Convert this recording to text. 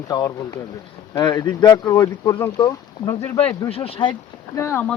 Tower বলতে হবে। হ্যাঁ, এদিক দিয়ে ওই দিক পর্যন্ত। নজির ভাই 260 না।